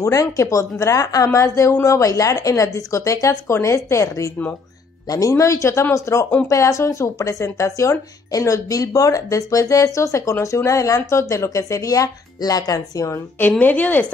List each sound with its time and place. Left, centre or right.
0.0 s speech: left
5.0 s speech: left
5.3 s speech: left
13.6 s a woman's voice: left